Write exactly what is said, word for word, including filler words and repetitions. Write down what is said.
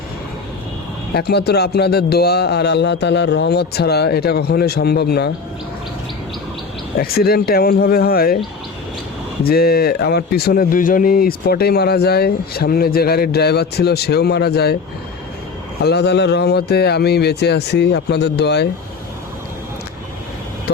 একমাত্র আপনাদের দোয়া আর আল্লাহ তালার রহমত ছাড়া এটা কখনোই সম্ভব না। অ্যাক্সিডেন্ট এমনভাবে হয় যে আমার পিছনে দুইজনই স্পটেই মারা যায়, সামনে যে গাড়ির ড্রাইভার ছিল সেও মারা যায়। আল্লাহ তালার রহমতে আমি বেঁচে আছি আপনাদের দোয়ায়। তো।